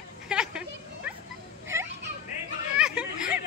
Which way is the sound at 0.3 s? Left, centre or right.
Centre.